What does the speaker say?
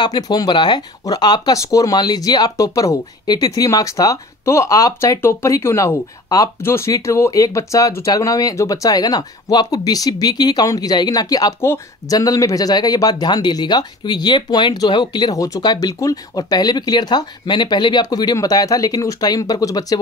आपने फॉर्म भरा है और आपका स्कोर मान लीजिए आप टॉपर हो, 83 मार्क्स था, तो आप चाहे टॉपर ही क्यों ना हो, आप जो सीट वो एक बच्चा जो 4 गुना में जो बच्चा आएगा ना, वो आपको BCB की ही काउंट की जाएगी, ना कि आपको जनरल में भेजा जाएगा। ये बात ध्यान दे लीजिएगा, क्योंकि ये पॉइंट जो है वो क्लियर हो चुका है बिल्कुल, और पहले भी क्लियर था, मैंने पहले भी आपको वीडियो में बताया था, लेकिन उस टाइम पर कुछ बच्चे।